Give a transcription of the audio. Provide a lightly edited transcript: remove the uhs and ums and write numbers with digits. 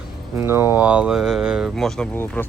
Ну, але можна було просто.